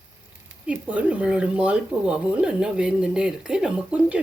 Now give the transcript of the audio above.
இப்போ நம்மளோட மால்புவாவும் நல்லா வெந்துட்டே இருக்குது. நம்ம கொஞ்சம்